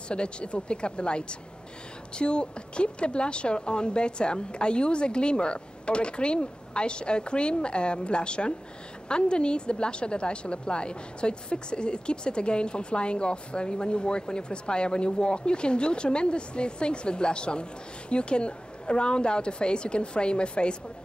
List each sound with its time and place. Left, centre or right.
0.1 s a woman's voice: left